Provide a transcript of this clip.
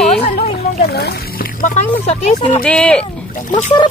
Haluin mo ganun. Baka masakit. Hindi. Masarap.